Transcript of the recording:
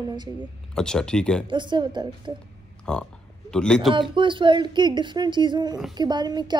होना चाहिए। अच्छा, ठीक है। उससे पता लगता है। हाँ, तो आपको इस वर्ल्ड की डिफरेंट चीज़ों के बारे में क्या।